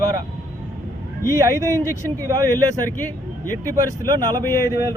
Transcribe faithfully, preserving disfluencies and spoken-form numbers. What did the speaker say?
ద్వారా. ఈ ఐదో ఇంజక్షన్కి ఇవాళ వెళ్ళేసరికి ఎట్టి పరిస్థితుల్లో నలభై ఐదు వేల.